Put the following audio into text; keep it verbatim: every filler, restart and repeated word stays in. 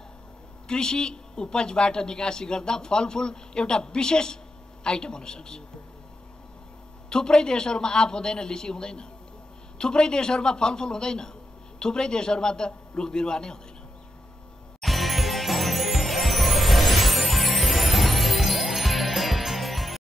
कृषि उपजबाट निकासी गर्दा फलफुल एउटा विशेष आइटम हुन सक्छ। थुप्रै देशहरूमा आँप हुँदैन, लिची हुँदैन, थुप्रै देशहरूमा फलफुल हुँदैन, थुप्रै देशहरूमा त रुख बिरुवा नै हुँदैन।